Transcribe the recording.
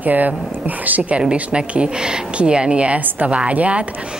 Sikerül is neki kiélnie ezt a vágyát.